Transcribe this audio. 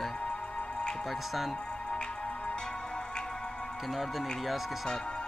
है तो पाकिस्तान के नॉर्दर्न एरियाज़ के साथ।